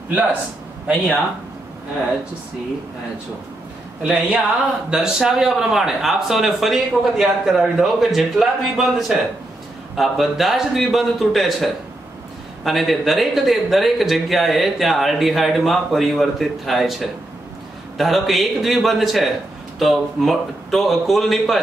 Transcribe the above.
Plus અહીંયા HCHO. એટલે અહીંયા દર્શાવ્યા પ્રમાણે આપ સૌને ફરી એક વખત યાદ કરાવી દઉં કે જેટલા દ્વિબંધ છે આ બધા જ દ્વિબંધ તૂટે છે અને તે દરેક દરેક જગ્યાએ ત્યાં આલ્ડીહાઇડમાં પરિવર્તિત થાય છે. ધારો કે એક દ્વિબંધ છે તો કુલ નિપજ.